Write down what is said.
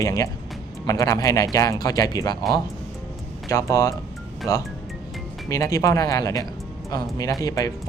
อย่างเงี้ย มันก็ทำให้นายจ้างเข้าใจผิดว่า อ๋อ จปเหรอ มีหน้าที่เฝ้าหน้างานเหรอเนี่ย มีหน้าที่ไป